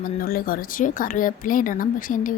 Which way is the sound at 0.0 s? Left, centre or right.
Left.